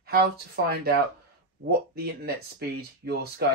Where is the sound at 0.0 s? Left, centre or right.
Right.